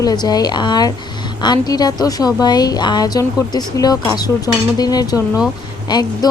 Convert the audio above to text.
যাই। আর আন্টিরা তো সবাই আয়োজন করতেছিল কাশুর জন্মদিনের জন্য। একদম।